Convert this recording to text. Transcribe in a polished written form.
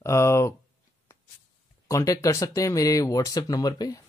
Contact कर सकते हैं मेरे व्हाट्सएप नंबर पे।